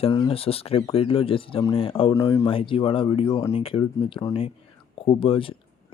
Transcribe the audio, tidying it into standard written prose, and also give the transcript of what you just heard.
ચેનલને સબસ્ક્રાઈબ કરી લો, જેથી તમને અવનવી માહિતીવાળા વિડીયો અને ખેડૂત મિત્રોને ખૂબ જ.